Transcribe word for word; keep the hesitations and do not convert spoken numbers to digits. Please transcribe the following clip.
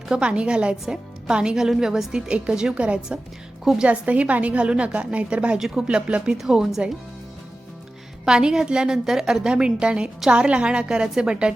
इतकं पाणी घालायचं आहे. पाणी घालून व्यवस्थित एकजीव करायचं. खूप जास्तही पाणी घालू नका, नाहीतर भाजी खूप लपलपीत होऊन जाईल. पाणी घातल्यानंतर अर्धा मिनिटाने चार लहान आकाराचे बटाटे.